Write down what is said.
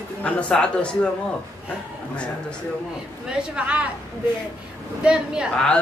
Anna saacadda waa sidaa moo, anna saacadda waa sidaa moo. Meesha maxaa hotel miya?